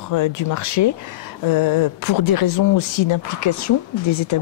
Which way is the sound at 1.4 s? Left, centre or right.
Left.